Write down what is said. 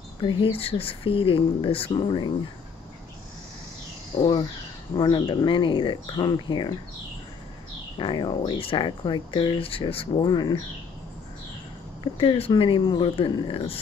But he's just feeding this morning, or one of the many that come here. I always act like there's just one, but there's many more than this.